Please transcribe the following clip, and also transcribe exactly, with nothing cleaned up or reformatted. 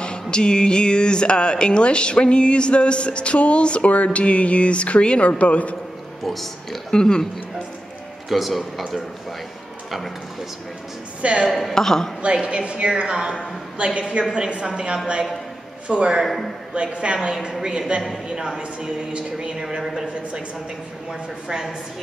Do you use uh, English when you use those tools, or do you use Korean, or both? Both, yeah. Mm-hmm. Because of other like American classmates. So, Uh-huh. like if you're um, like if you're putting something up like for like family in Korea, then you know obviously you'll use Korean or whatever. But if it's like something for, more for friends.